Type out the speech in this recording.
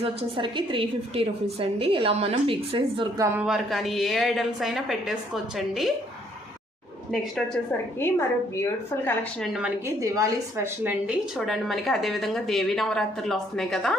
వచ్చేసరికి 350 రూపీస్ అండి. ఇలా మనం బిగ్ సైజ్ దుర్గా అమ్మవారు కానీ ఏ ఐడల్స్ అయినా పెట్టేసుకోవచ్చండి. నెక్స్ట్ వచ్చేసరికి మరో బ్యూటిఫుల్ కలెక్షన్ అండి. మనకి దివాళీ స్పెషల్ అండి. చూడండి, మనకి అదేవిధంగా దేవీ నవరాత్రులు వస్తున్నాయి కదా.